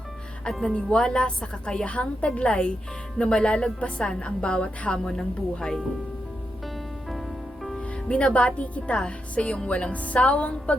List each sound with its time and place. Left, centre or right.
0.7 s a woman's voice: left
7.8 s a woman's voice: left